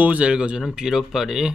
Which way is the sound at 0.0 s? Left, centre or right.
Right.